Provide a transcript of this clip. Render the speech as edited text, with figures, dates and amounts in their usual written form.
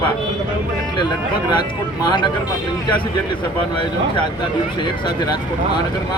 એટલે લગભગ રાજકોટ મહાનગરમાં 85 જેટલી સભાનું આયોજન છે આજના દિવસે એક સાથે રાજકોટ મહાનગરમાં.